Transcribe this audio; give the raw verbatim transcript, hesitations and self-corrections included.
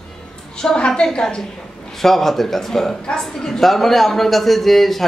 সব হাতের কাজ, সব হাতের কাজ করা। কাছ থেকে। তার মানে আপনার কাছে যে